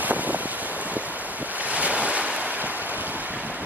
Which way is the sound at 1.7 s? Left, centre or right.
Right.